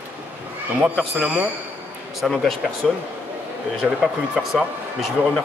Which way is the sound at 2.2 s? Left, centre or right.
Centre.